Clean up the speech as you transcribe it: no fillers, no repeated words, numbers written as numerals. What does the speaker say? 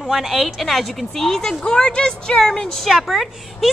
18, and as you can see, he's a gorgeous German Shepherd. He's